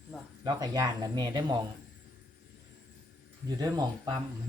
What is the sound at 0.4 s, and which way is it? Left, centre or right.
Speech, centre.